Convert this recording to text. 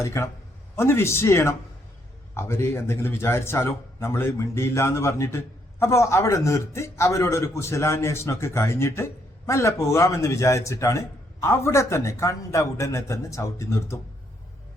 സംസാരിക്കണം, ഒന്ന് വിഷ് ചെയ്യണം. അവര് എന്തെങ്കിലും വിചാരിച്ചാലോ നമ്മൾ മിണ്ടിയില്ല എന്ന് പറഞ്ഞിട്ട്. അപ്പോൾ അവിടെ നിർത്തി അവരോടൊരു കുശലാന്വേഷണമൊക്കെ കഴിഞ്ഞിട്ട് മെല്ലെ പോകാമെന്ന് വിചാരിച്ചിട്ടാണ് അവിടെ തന്നെ കണ്ട ഉടനെ തന്നെ ചവിട്ടി നിർത്തും.